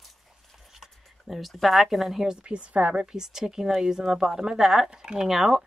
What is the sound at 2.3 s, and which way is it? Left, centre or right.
Speech, right.